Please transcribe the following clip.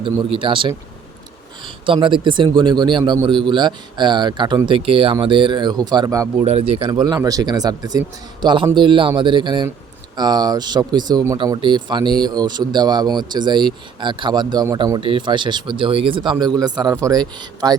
মুরগিটা আসে। তো আমরা দেখতেছেন গনে গনে আমরা মুরগিগুলা কার্টন থেকে আমাদের হুফার বা বুড়ার যেখানে বললাম আমরা সেখানে ছাড়তেছি। তো আলহামদুলিল্লাহ আমাদের এখানে সব কিছু মোটামুটি পানি, ওষুধ দেওয়া এবং হচ্ছে যাই খাবার দেওয়া মোটামুটি প্রায় শেষ পর্যায়ে হয়ে গেছে। তো আমরা এগুলো ছাড়ার পরে প্রায়